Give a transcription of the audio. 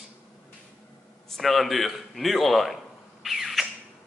Snel en duur. Nu online.